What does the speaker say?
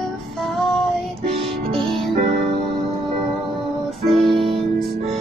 Fight in all things.